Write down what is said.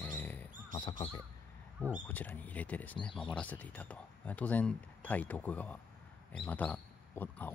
正景をこちらに入れてですね、守らせていたと。当然対徳川、また